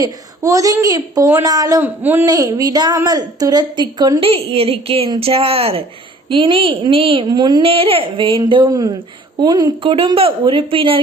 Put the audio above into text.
ஒதுங்கி போனாலும் உன்னை விடாமல் துரத்தி கொண்டு இருக்கின்றார். இனி நீ முன்னேற வேண்டும். உன் குடும்ப உறுப்பினர்.